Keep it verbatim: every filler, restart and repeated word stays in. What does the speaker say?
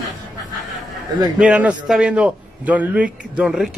Mira, nos está viendo don Luis, don Ricky.